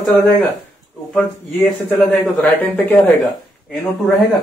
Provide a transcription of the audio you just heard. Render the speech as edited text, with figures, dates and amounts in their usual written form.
चला जाएगा, तो ऊपर ये ऐसे चला जाएगा, तो राइट हैंड पे क्या रहेगा, NO2 रहेगा।